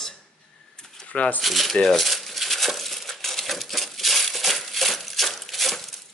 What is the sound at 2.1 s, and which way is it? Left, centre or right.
Crumpling, centre.